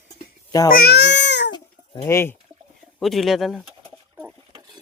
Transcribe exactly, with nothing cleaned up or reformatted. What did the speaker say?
જાઓ. હે, ઉતરી લે તને.